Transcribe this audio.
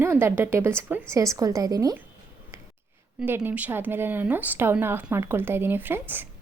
ಒಂದು ಅರ್ಧ table spoon ಸೇರಿಸ್ಕೊಳ್ತಾ ಇದ್ದೀನಿ. ಒಂದೆರಡು ನಿಮಿಷ ಆದಮೇಲೆ ನಾನು ಸ್ಟವ್ನ ಆಫ್ ಮಾಡ್ಕೊಳ್ತಾ ಇದ್ದೀನಿ ಫ್ರೆಂಡ್ಸ್.